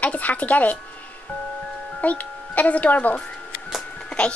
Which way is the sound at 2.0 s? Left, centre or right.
Left.